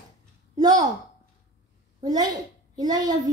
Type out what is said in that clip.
לא. הוא לא יביא.